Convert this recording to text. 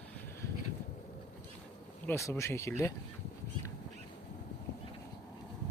Burası bu şekilde.